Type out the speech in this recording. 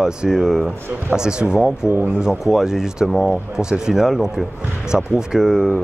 Assez souvent pour nous encourager justement pour cette finale. Donc ça prouve que